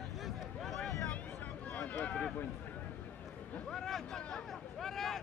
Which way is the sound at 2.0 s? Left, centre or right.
Centre.